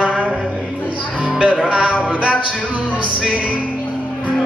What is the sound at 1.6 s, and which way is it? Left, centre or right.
Speech, right.